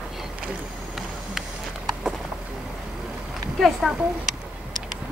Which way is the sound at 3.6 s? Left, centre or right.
Centre.